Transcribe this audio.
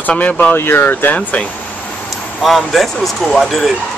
Tell me about your dancing. Dancing was cool. I did it.